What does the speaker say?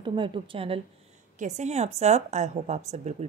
To my YouTube channel. कैसे हैं आप सब? I hope आप सब बिल्कुल।